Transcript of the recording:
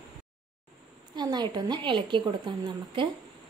നന്നായിട്ടൊന്ന് ഇളക്കി കൊടുക്കാം നമുക്ക്.